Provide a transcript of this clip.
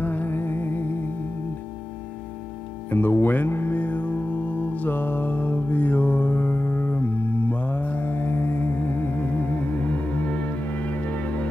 In the windmills of your mind.